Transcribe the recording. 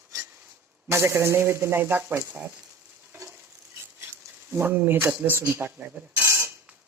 माझ्याकडे नैवेद्य नाही दाखवायचा आज, म्हणून मी ह्याच्यात लसूण टाकलाय बरं.